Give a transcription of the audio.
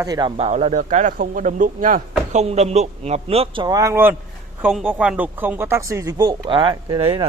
Thì đảm bảo là được cái là không có đâm đụng nhá, không đâm đụng ngập nước cho các bác luôn, không có khoan đục, không có taxi dịch vụ. Đấy, thế đấy là.